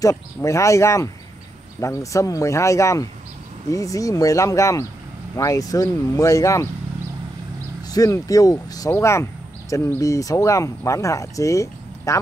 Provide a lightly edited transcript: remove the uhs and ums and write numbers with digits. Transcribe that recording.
Chuột 12 g, đằng sâm 12 g, ý dĩ 15 g, hoài sơn 10 g, xuyên tiêu 6 g, trần bì 6 g, bán hạ chế 8.